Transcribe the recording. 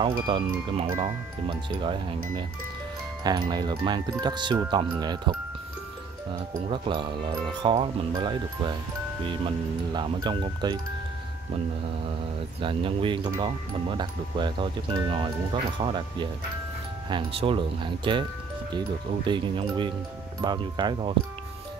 Cái tên cái mẫu đó thì mình sẽ gửi hàng cho anh em. Hàng này là mang tính chất sưu tầm nghệ thuật, cũng rất là khó mình mới lấy được về, vì mình làm ở trong công ty, mình là nhân viên trong đó mình mới đặt được về thôi, chứ người ngoài cũng rất là khó đặt về. Hàng số lượng hạn chế, chỉ được ưu tiên cho nhân viên bao nhiêu cái thôi.